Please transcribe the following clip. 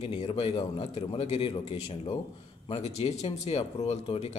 Near బైగా ఉన్న తిరుమలగిరి లొకేషన్లో మనకు జిహెచ్ఎంసీ అప్రూవల్ తోటి.